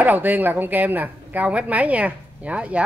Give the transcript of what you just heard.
Đầu tiên là con kem nè, cao mét mấy nha. Giá